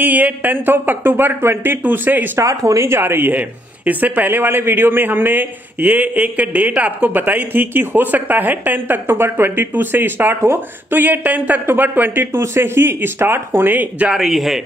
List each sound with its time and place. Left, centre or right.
0.0 s speech: right
2.3 s speech: right
2.9 s speech: right
12.4 s speech: right
14.0 s a man's voice: centre